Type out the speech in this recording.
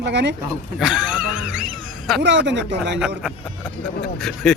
కానీ ఊరవుతుంది చెప్తాను.